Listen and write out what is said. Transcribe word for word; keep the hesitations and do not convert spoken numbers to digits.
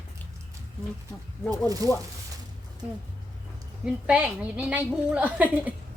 น้องอ้นทั่ว ยืนแป้งอยู่ในในหูเลย